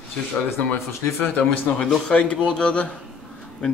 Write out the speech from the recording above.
Das ist jetzt alles nochmal verschliffen, da muss noch ein Loch reingebohrt werden. Und